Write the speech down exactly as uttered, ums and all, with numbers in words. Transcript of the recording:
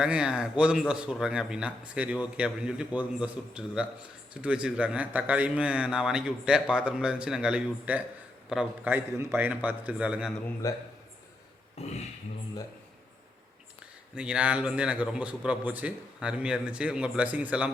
கோதுமை தோசை சுடுறாங்க அப்படின்னா சரி ஓகே அப்படின்னு சொல்லிட்டு கோதுமை தோசை சுட்டுருக்குறா, சுட்டு வச்சுருக்குறாங்க. தக்காளியுமே நான் வணக்கி விட்டேன், பாத்திரம்லாம் இருந்துச்சு நான் கழுவி விட்டேன். அப்புறம் காயத்ரி வந்து பையனை பார்த்துட்டு இருக்கிறாளுங்க அந்த ரூமில். அந்த ரூமில் இன்றைக்கி நாள் வந்து எனக்கு ரொம்ப சூப்பராக போச்சு, அருமையாக இருந்துச்சு. உங்கள் பிளெஸிங்ஸ் எல்லாம்.